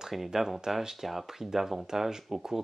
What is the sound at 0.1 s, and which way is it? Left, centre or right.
Speech, centre.